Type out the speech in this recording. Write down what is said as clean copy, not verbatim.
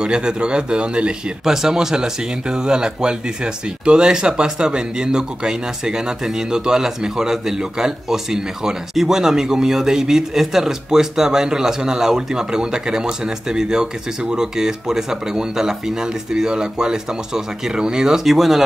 De drogas de dónde elegir. Pasamos a la siguiente duda, la cual dice así: ¿toda esa pasta vendiendo cocaína se gana teniendo todas las mejoras del local o sin mejoras? Y bueno, amigo mío David, esta respuesta va en relación a la última pregunta que haremos en este video, que estoy seguro que es por esa pregunta la final de este video, la cual estamos todos aquí reunidos. Y bueno, la